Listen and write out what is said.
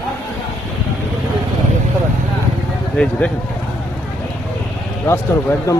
এই যে দেখেন রাস্তার উপর একদম।